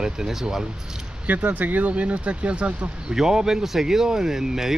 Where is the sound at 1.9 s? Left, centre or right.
Right.